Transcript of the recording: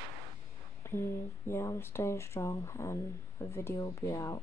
And yeah, I'm staying strong and a video will be out.